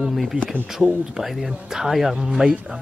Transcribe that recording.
Only be controlled by the entire might of